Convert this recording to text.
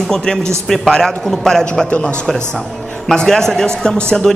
Encontremos despreparados quando parar de bater o nosso coração. Mas graças a Deus que estamos sendo